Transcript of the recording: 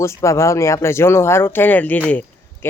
પુષ્પા ભાવની આપણે જૂનું સારું થાય ને દીધી. કે.